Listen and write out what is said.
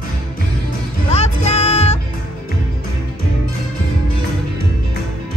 Let's go!